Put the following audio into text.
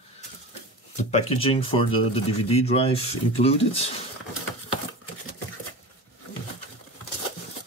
The packaging for the DVD drive included.